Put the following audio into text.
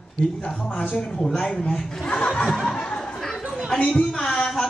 นี่มึงจะเข้ามาช่วยกันโหไล่มันไหม อันนี้พี่มาครับ